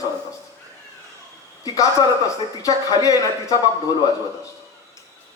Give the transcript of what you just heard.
चालत असते. ती का चालत असते? तिच्या खाली आहे ना, तिचा बाप ढोल वाजवत असतो.